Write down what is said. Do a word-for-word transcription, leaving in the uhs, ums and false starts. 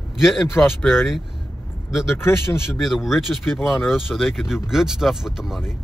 Get in prosperity. The, the Christians should be the richest people on earth so they could do good stuff with the money.